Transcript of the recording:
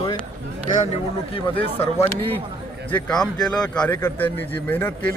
त्या निवडणुकीमध्ये सर्वांनी जे काम केलं, कार्यकर्त्यांनी जी मेहनत केली.